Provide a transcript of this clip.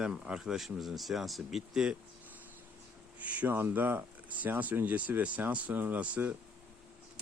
Arkadaşımızın seansı bitti. Şu anda seans öncesi ve seans sonrası.